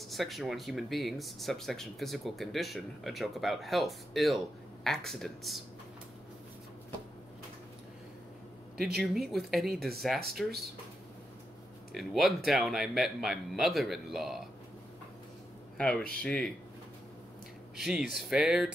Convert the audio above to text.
Section 1, human beings, subsection physical condition, a joke about health, ill, accidents. Did you meet with any disasters? In one town I met my mother-in-law. How is she? She's fair.